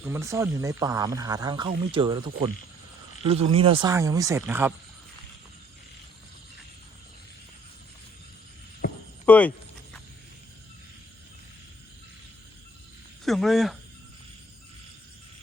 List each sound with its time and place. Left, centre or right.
0.0 s speech: centre
8.8 s hum: left
9.2 s speech: centre
13.2 s speech: centre